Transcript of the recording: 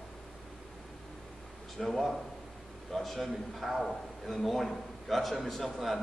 But you know what? God showed me power and anointing. God showed me something I